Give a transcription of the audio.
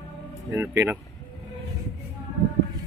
Ian ripengrang.